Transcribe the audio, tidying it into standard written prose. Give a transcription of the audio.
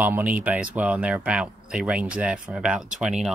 On eBay as well, and they range there from about 29.